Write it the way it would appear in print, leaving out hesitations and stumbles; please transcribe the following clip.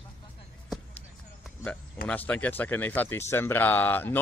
Beh, una stanchezza che nei fatti sembra non